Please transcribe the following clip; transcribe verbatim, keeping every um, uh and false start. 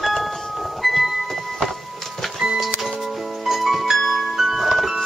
(no speech)